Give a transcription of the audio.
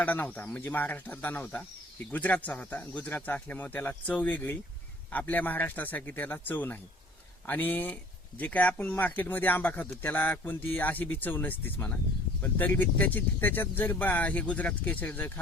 नव्हता, म्हणजे महाराष्ट्रातला नव्हता, ही गुजरातचा होता. गुजरातचा असल्यामुळे त्याला चव वेगळी, आपल्या महाराष्ट्रासारखी त्याला चव नाही. आणि जे काय आपण मार्केटमध्ये आंबा खातो त्याला कोणती अशी बी चव नसतीच म्हणा, पण तरी बी त्याच्यात जर हे गुजरात केशर जर.